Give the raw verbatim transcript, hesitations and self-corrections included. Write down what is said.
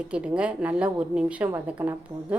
வதக்கிடுங்க. நல்லா ஒரு நிமிஷம் வதக்கினா போதும்.